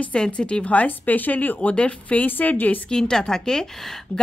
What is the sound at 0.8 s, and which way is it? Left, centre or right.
Speech, left.